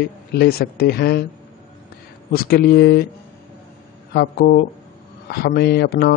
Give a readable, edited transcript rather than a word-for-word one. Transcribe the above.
ले सकते हैं। उसके लिए आपको हमें अपना।